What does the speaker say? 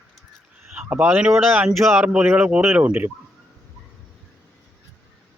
അപ്പോൾ അതിന്റെ കൂടെ 5ഉം 6ഉം പൊതികൾ കൂടുതൽ കൊണ്ടുവരും.